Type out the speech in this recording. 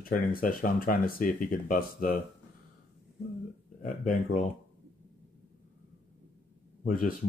Training session. I'm trying to see if he could bust the bankroll with just